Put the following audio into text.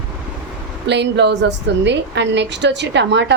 Plain blouse వస్తుంది. And next వచ్చి టమాటా.